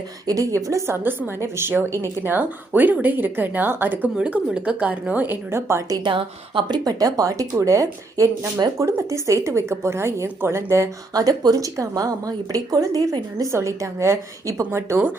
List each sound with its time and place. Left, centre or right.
0.3 s a woman's voice: right
4.2 s a woman's voice: centre; by 5.8 s right
6.1 s speech: right
6.8 s a woman's voice: right
11.1 s a woman's voice: right
13.4 s a woman's voice: right